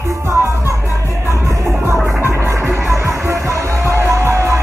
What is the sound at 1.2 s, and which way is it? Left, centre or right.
Music, right.